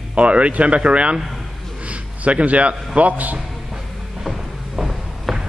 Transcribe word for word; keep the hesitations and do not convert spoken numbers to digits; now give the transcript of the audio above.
All right, ready? Turn back around. Seconds out. Box.